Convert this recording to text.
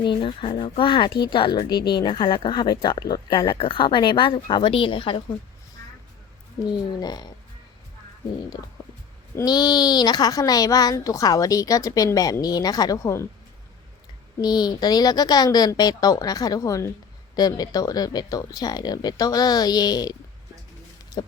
นี่นะคะเราก็หาที่จอดรถดีๆนะคะ แล้วก็เข้าไปจอดรถกัน แล้วก็เข้าไปในบ้านสุขาวดีเลยค่ะทุกคน นี่นะ นี่ทุกคน นี่นะคะ ข้างในบ้านสุขาวดีก็จะเป็นแบบนี้นะคะ ทุกคน นี่ ตอนนี้เราก็กำลังเดินไปโต๊ะนะคะ ทุกคน เดินไปโต๊ะ เดินไปโต๊ะ ใช่ เดินไปโต๊ะเลย เย่ กับ